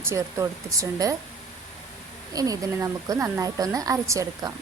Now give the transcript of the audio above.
ചേർത്ത് കൊടുത്തിട്ടുണ്ട്. ഇനി ഇതിനെ നമുക്ക് നന്നായിട്ടൊന്ന് അരച്ചെടുക്കാം.